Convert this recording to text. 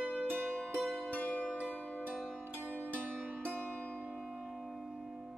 (no speech)